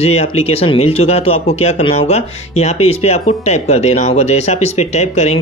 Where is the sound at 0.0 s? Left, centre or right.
Left.